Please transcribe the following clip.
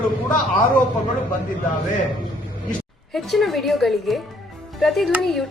ಕೂಡ ಆರೋಪಗಳು ಬಂದಿದ್ದಾವೆ. ಹೆಚ್ಚಿನ ವಿಡಿಯೋಗಳಿಗೆ ಪ್ರತಿಧ್ವನಿ.